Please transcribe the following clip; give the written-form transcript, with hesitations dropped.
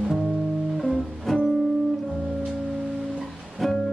(no speech)